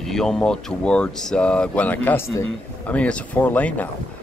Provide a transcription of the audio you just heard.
Riomo towards Guanacaste. I mean, it's a 4-lane now.